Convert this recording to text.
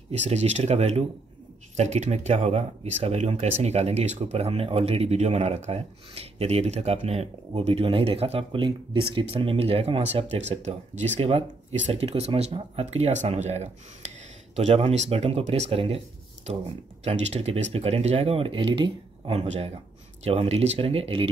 इस रजिस्टर का value circuit में क्या होगा, इसका वैल्यू हम कैसे निकालेंगे, इसके ऊपर हमने ऑलरेडी वीडियो बना रखा है। यदि अभी तक आपने वो वीडियो नहीं देखा तो आपको लिंक डिस्क्रिप्शन में मिल जाएगा, वहाँ से आप देख सकते हो। जिसके बाद इस सर्किट को समझना आपके लिए आसान हो जाएगा। तो जब हम इस बटन को प्रेस करेंगे तो ट्रांजिस्टर के बेस पे करंट जाएगा और LED on हो जाएगा। जब हम रिलीज करेंगे LED।